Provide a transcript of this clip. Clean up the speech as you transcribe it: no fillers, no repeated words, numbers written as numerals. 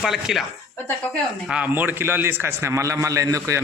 రూపాయల కిలో. తక్కువకే ఉన్నాయి. 3 కిలోలు తీసుకొచ్చిన, మళ్ళీ మళ్ళీ ఎందుకు?